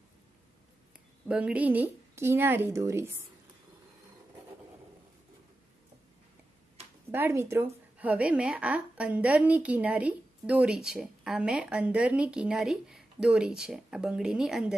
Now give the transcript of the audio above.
બંગડીની કિનારી દોરીશ. બાળમિત્રો, હવે મેં આ અંદરની કિનારી દોરી છે. આ મેં અંદરની કિનારી દોરી છે, આ બંગડીની અંદર.